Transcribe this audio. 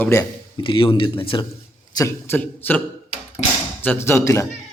बाबड्या, मी तिला येऊन देत नाही. सरक, चल चल सरक, जात जाऊ तिला.